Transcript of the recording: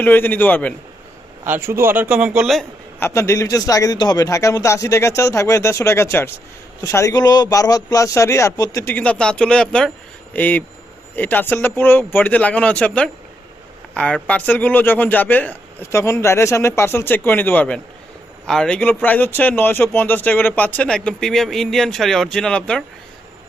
ডেলিভারিতে নিতে পারবেন। আর শুধু অর্ডার কনফার্ম করলে আপনার ডেলিভারি চার্জটা আগে দিতে হবে। ঢাকার মধ্যে 80 টাকার চার্জ, ঢাকার 150 টাকার চার্জ। তো শাড়িগুলো 12 হাত প্লাস শাড়ি, আর প্রত্যেকটি কিন্তু আপনার আঁচলে আপনার এই এই টার্সেলটা পুরো বডিতে লাগানো আছে আপনার। আর পার্সেলগুলো যখন যাবে তখন রাইডারের সামনে পার্সেল চেক করে নিতে পারবেন। আর এগুলোর প্রাইস হচ্ছে 950 টাকা করে পাচ্ছেন, একদম premium Indian sari, original আপনার।